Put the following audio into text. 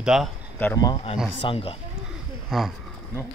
Buddha, Dharma, and Sangha. No?